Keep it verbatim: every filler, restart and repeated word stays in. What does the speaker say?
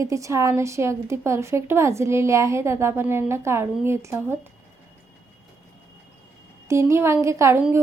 किती छान असे अगदी परफेक्ट भाजलेले आहेत. आता आपण यांना काढून घेतलं आहोत. तिन्ही वांगे काढून घेऊ.